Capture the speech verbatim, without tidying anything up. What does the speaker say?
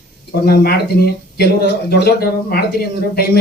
ಅವ್ರು ನಾನು ಮಾಡ್ತೀನಿ, ಕೆಲವರು ದೊಡ್ಡ ದೊಡ್ಡವರು ಮಾಡ್ತೀನಿ ಅಂದ್ರು ಟೈಮ್.